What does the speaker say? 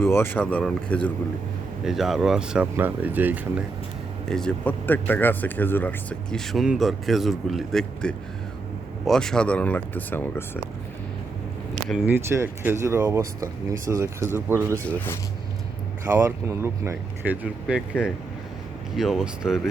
অসাধারণ খেজুরগুলি। এই যে আরও আছে আপনার, এই যে এইখানে, এই যে প্রত্যেকটা গাছে খেজুর আসছে। কি সুন্দর খেজুরগুলি দেখতে, অসাধারণ লাগতেছে আমার কাছে। এখানে নিচে খেজুরের অবস্থা, নিচে যে খেজুর পড়ে রয়েছে দেখেন, খাওয়ার কোনো লোক নাই। খেজুর পেকে কি অবস্থা হয়ে।